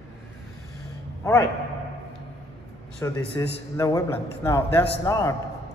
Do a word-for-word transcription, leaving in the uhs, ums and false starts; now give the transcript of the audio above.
All right, so this is the wavelength. Now that's not